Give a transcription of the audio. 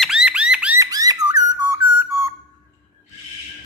(no speech)